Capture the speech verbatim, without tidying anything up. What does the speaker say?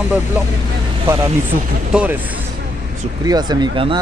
El blog para mis suscriptores. Suscríbase a mi canal.